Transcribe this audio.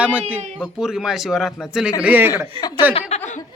काय म्हणते बघ, पोरगी माझ्याशिवाय राहत नाही. चल इकडे, ये इकडे, चल.